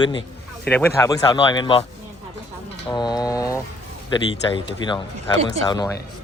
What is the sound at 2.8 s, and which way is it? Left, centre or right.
Speech, centre.